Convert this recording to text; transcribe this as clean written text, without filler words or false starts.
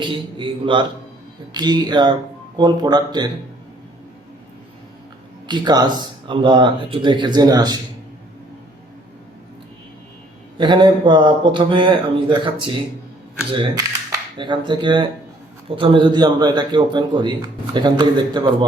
দেখি এইগুলার কি, কোন প্রোডাক্টের কি কাজ আমরা একটু দেখে জেনে আসি। এখানে প্রথমে আমি দেখাচ্ছি যে এখান থেকে প্রথমে যদি আমরা এটাকে ওপেন করি, এখান থেকে দেখতে পারবো।